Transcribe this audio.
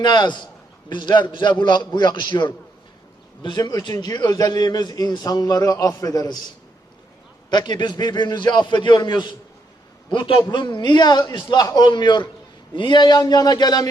Nas. Bizler, bize bu yakışıyor. Bizim üçüncü özelliğimiz insanları affederiz. Peki biz birbirimizi affediyor muyuz? Bu toplum niye ıslah olmuyor? Niye yan yana gelemiyor?